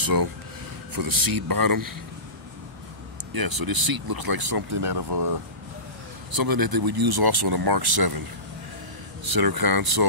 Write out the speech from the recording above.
So for the seat bottom, yeah, so this seat looks like something out of something that they would use also in a Mark 7. Center console.